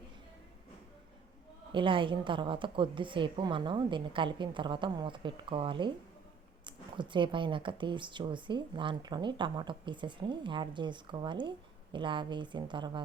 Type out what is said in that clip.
ఇలా అయిన తర్వాత కొద్దిసేపు మనం దీన్ని కలిపిన తర్వాత మూత పెట్టుకోవాలి. కొద్దిసేపు అయినాక తీసి చూసి దాంట్లోని టమాటో పీసెస్ని యాడ్ చేసుకోవాలి. ఇలా వేసిన తర్వాత.